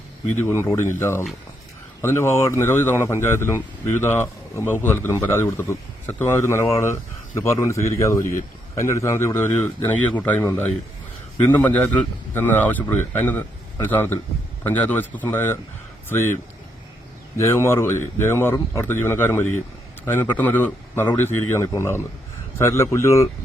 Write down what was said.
വീതി പോലും റോഡിന് ഇല്ലാതാവുന്നു. അതിന്റെ ഭാഗമായിട്ട് നിരവധി തവണ പഞ്ചായത്തിലും വിവിധ വകുപ്പ് തലത്തിലും പരാതി കൊടുത്തിട്ടും ശക്തമായൊരു നിലപാട് ഡിപ്പാർട്ട്മെന്റ് സ്വീകരിക്കാതെ വരികയും അതിന്റെ അടിസ്ഥാനത്തിൽ ഇവിടെ ഒരു ജനകീയ കൂട്ടായ്മ ഉണ്ടായി. വീണ്ടും പഞ്ചായത്തിൽ ചെന്ന് ആവശ്യപ്പെടുകയും അതിന്റെ അടിസ്ഥാനത്തിൽ പഞ്ചായത്ത് വൈസ് പ്രസിഡന്റായ ശ്രീ ജയകുമാറും അവിടുത്തെ ജീവനക്കാരും വരികയും അതിന് പെട്ടെന്നൊരു നടപടി സ്വീകരിക്കുകയാണ് ഇപ്പോൾ ഉണ്ടാകുന്നത്. സൈഡിലെ പുല്ലുകൾ.